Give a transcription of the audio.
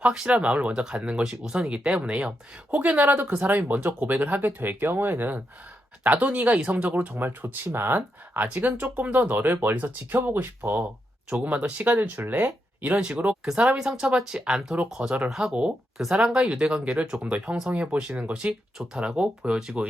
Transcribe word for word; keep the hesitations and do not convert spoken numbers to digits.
확실한 마음을 먼저 갖는 것이 우선이기 때문에요. 혹여나라도 그 사람이 먼저 고백을 하게 될 경우에는 나도 네가 이성적으로 정말 좋지만 아직은 조금 더 너를 멀리서 지켜보고 싶어. 조금만 더 시간을 줄래? 이런 식으로 그 사람이 상처받지 않도록 거절을 하고 그 사람과의 유대관계를 조금 더 형성해 보시는 것이 좋다라고 보여지고.